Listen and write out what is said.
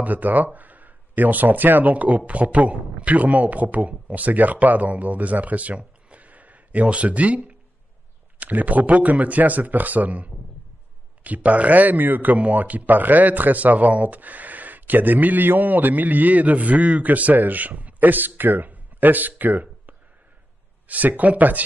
Etc. Et on s'en tient donc aux propos, purement aux propos. On s'égare pas dans des impressions. Et on se dit, les propos que me tient cette personne, qui paraît mieux que moi, qui paraît très savante, qui a des millions, des milliers de vues, que sais-je, est-ce que c'est compatible?